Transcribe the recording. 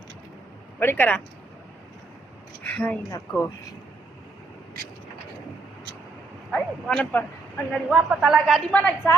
Balik ka na. Ay, nako. Ay, ano pa? Ang naliwa pa talaga. Di ba nagsa?